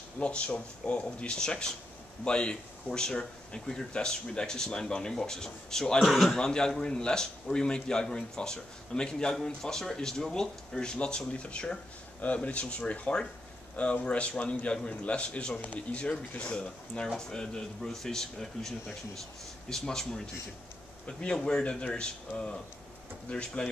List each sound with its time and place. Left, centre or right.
0.2 s a man's voice: left
5.9 s speech: centre
6.3 s a man's voice: centre
19.7 s a man's voice: centre
21.2 s a man's voice: centre
23.3 s a man's voice: left